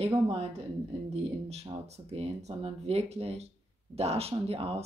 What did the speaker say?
Ego-Mind in die Innenschau zu gehen, sondern wirklich da schon die